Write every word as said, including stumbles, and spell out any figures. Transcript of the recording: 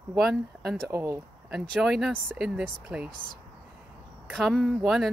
One and all, and join us in this place. Come, one and